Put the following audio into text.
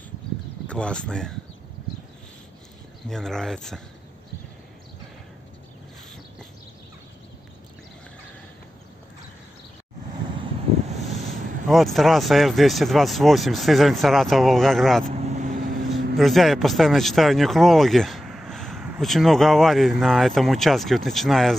Классные. Мне нравится. Вот трасса Р-228, Сызрань, Саратов, Волгоград. Друзья, я постоянно читаю некрологи. Очень много аварий на этом участке, вот начиная с